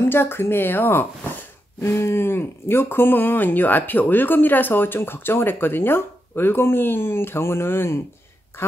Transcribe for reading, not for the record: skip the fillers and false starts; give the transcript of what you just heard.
감자금이에요. 요 금은 요 앞이 올금이라서 좀 걱정을 했거든요. 올금인 경우는.